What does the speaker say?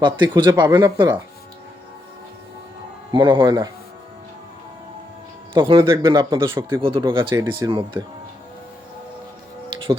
প্রার্থী খুঁজে পাবেন আপনারা? মনে হয় না। তখনই দেখবেন আপনাদের শক্তি কতটুকু আছে এডিসির মধ্যে।